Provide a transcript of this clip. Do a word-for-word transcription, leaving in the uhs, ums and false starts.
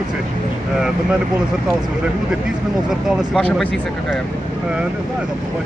Е, До мене були зверталися вже люди, письменно зверталися. були. Ваша Позиция какая? Е, Не знаю, там.